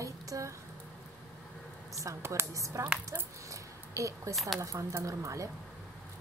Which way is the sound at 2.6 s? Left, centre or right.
Right.